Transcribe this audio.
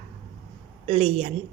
เหรียญ